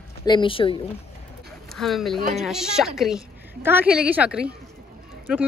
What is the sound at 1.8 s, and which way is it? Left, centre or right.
Speech, centre.